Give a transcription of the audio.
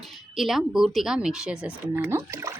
ఇలా పూర్తిగా మిక్స్ చేసేసుకున్నాను.